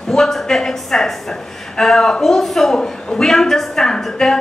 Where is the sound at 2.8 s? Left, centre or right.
Centre.